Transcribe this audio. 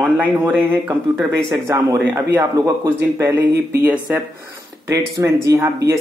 Online हो रहे हैं, computer based exam हो रहे हैं। अभी आप लोगों का कुछ दिन पहले ही बीएसएफ ट्रेड्समैन, जी हाँ,